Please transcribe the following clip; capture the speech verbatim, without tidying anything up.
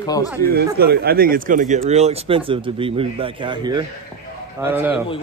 Cost you. It's gonna, I think it's gonna get real expensive to be moved back out here. I don't know.